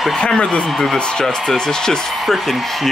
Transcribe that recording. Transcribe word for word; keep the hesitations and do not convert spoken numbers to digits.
The camera doesn't do this justice. It's just freaking